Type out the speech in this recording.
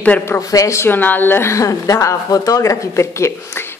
Iper professional da fotografi, perché